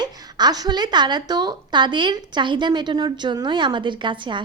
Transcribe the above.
আসলে তারা তো তাদের চাহিদা মেটানোর জন্যই আমাদের কাছে।